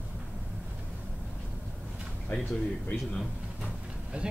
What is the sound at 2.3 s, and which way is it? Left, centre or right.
Speech, left.